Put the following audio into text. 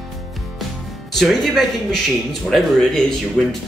So if you're making machines, whatever it is you're going to